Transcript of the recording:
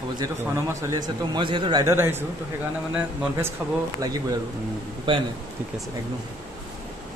যিহেতু শাওনৰ মাহ চলি আছে, তো মই যিহেতু ৰাইডত আহিছোঁ, তো সেইকাৰণে মানে নন ভেজ খাব লাগিবই আৰু, উপায় নাই। ঠিক আছে। একদম।